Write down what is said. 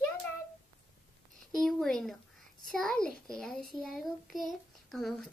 Y bueno, yo les quería decir algo que, como